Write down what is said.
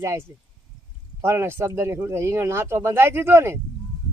જાય છે. પર્ણ શબ્દની એનો નાતો બંધાઈ દીધો ને.